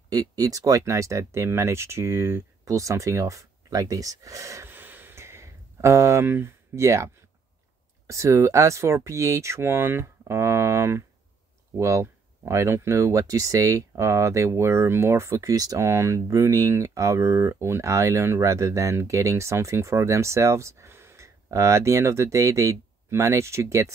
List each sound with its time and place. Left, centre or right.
0.1 s speech: right
4.6 s a sound: right
8.1 s speech: right